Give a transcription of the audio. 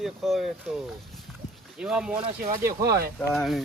દેખો એ તો. જેવા મોણસ એવા દેખો. તાણી.